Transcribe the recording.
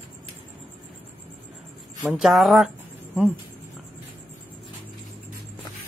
Mencarak.